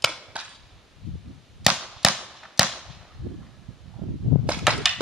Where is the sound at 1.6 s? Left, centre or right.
Centre.